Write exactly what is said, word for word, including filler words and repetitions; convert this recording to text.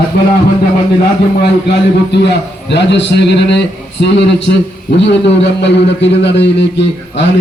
പത്മനാഭന്റെ മണ്ണിൽ ആദ്യമായി കാലുകുത്തിയ രാജശേഖരനെ സ്വീകരിച്ച് ഉളിയന്നൂരമ്മയുടെ തിരുനടയിലേക്ക്. ആന.